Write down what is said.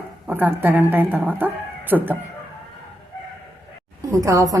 ఒక అర్ధ గంట అయిన తర్వాత చూద్దాం. ఇంకా హాఫ్.